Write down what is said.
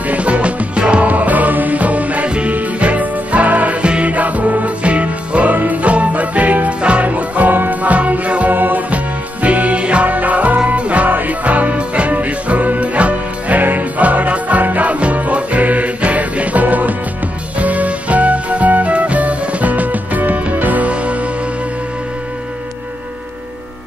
Vi går. Ja, ungdom är livets härliga vår tid. Ungdom förpliktar mot kommande år. Vi alla unga i kampen vi sjunga, hänförda starka mot vårt öde vi går.